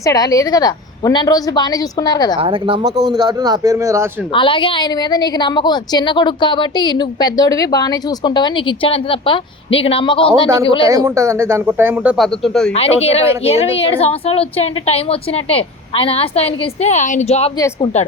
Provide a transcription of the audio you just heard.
చేశాడా? లేదు కదా. ఉన్న రోజులు బాగానే చూసుకున్నారు కదా. ఆయనకు నమ్మకం ఉంది కాబట్టి నా పేరు మీద రాసిండు. అలాగే ఆయన మీద నీకు నమ్మకం, చిన్న కొడుకు కాబట్టి నువ్వు పెద్దోడివి బాగానే చూసుకుంటావని నీకు ఇచ్చాడు అంతే తప్ప నీకు నమ్మకం ఉందని నీకు ఇవ్వలేదు. టైం ఉంటదండి, దానికి టైం ఉంటుంది, పద్ధతి ఉంటుంది. ఆయనకి 27 సంవత్సరాలు వచ్చాయంటే టైం వచ్చినట్టే. ఆయన ఆస్తి ఆయనకి ఇస్తే ఆయన జాబ్ చేసుకుంటాడు.